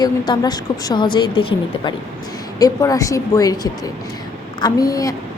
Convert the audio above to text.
কিন্তু আমরা খুব সহজেই দেখে নিতে পারি। এরপর আসি বইয়ের ক্ষেত্রে। আমি।